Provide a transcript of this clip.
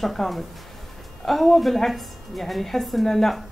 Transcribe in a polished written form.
كامل. هو بالعكس يعني يحس انه لا.